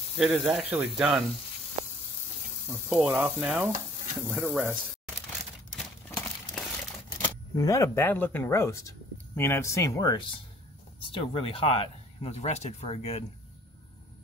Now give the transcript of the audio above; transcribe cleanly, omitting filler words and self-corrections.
It is actually done. I'm gonna pull it off now and let it rest. Not a bad looking roast. I mean, I've seen worse. It's still really hot and it's rested for a good